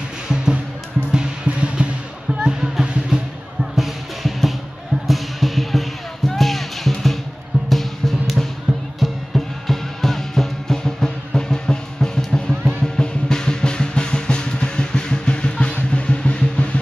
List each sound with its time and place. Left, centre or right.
1.1 s music: centre
3.7 s music: centre; by 16.6 s left